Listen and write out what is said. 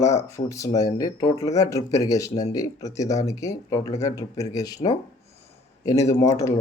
Fruits ఉన్నాయండి. టోటల్గా drip irrigation అండి. ప్రతిదానికి టోటల్గా డ్రిప్ ఇరిగేషను. 8 మోటార్లు.